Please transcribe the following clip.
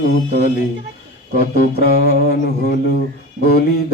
তলে কত প্রাণ হলো বলিদান।